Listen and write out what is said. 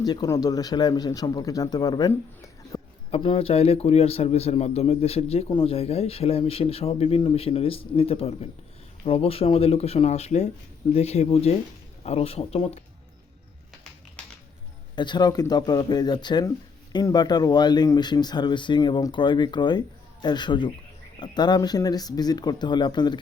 যে কোনো ধরনের সেলাই মেশিন সম্পর্কে জানতে পারবেন। আপনারা চাইলে কুরিয়ার সার্ভিসের মাধ্যমে দেশের যে কোনো জায়গায় সেলাই মেশিন সহ বিভিন্ন মেশিনারিজ নিতে পারবেন। আর অবশ্যই আমাদের লোকেশনে আসলে দেখে বুঝে আরও চমৎকার। এছাড়াও কিন্তু আপনারা পেয়ে যাচ্ছেন inverter welding machine servicing এবং ক্রয় বিক্রয় এর সুযোগ। তারা মেশিনারিজ ভিজিট করতে হলে আপনাদেরকে।